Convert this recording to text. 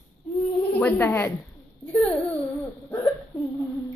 With the head.